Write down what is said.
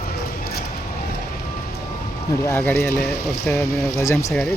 ನೋಡಿ, ಆ ಗಾಡಿಯಲ್ಲಿ ಹೋಗ್ತಾ ರಾಜಹಂಸ ಗಾಡಿ.